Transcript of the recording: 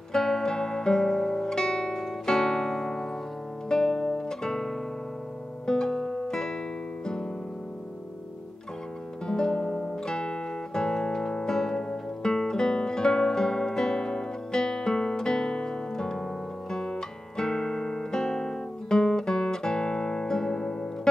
(no speech)